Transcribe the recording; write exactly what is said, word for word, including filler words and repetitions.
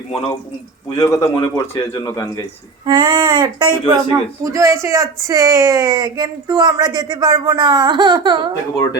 মনে পুজোর কথা মনে পড়ছে, এর জন্য গান গাইছি। হ্যাঁ, একটাই পুজো এসে গেছে। পুজো এসে যাচ্ছে, কিন্তু আমরা যেতে পারবো না। সব থেকে বড়।